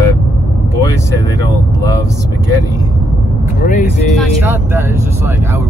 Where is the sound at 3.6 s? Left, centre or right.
Left.